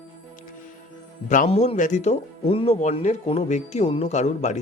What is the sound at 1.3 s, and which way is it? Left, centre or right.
Speech, left.